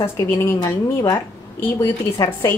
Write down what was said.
Que vienen en almíbar y voy a utilizar 6.